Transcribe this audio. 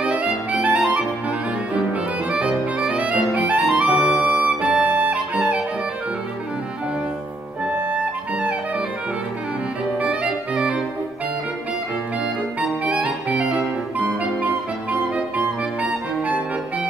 (no speech)